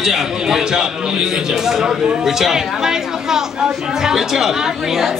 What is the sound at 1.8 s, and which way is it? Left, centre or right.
Chatter, centre.